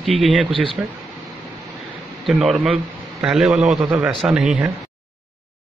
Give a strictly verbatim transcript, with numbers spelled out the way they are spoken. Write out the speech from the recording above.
की गई हैं कुछ इसमें, जो नॉर्मल पहले वाला होता था वैसा नहीं है।